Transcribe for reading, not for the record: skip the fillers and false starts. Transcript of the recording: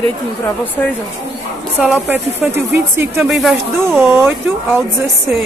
Direitinho pra vocês, ó. Salopete infantil 25, também veste do 8 ao 16.